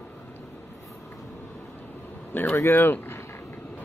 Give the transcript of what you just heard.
There we go.